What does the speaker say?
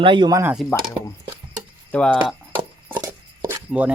ไรอยู่ประมาณ50 บาทครับผม แต่ว่า บ่แน